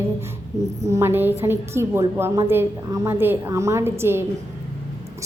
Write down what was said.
মানে এখানে কি বলবো, আমার যে।